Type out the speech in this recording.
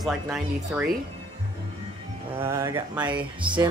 Like 93. I got my Sim.